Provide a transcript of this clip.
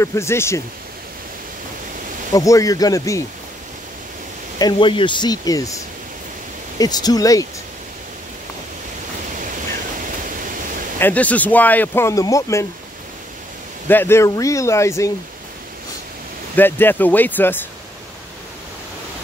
Position of where you're going to be and where your seat is. It's too late. And this is why upon the mu'min that they're realizing that death awaits us.